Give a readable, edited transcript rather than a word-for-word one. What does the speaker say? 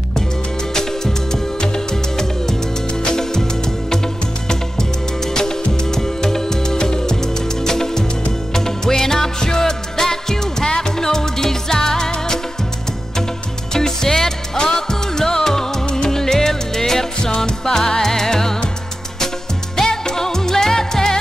When I'm sure that you have no desire to set other lonely lips on fire, then only then.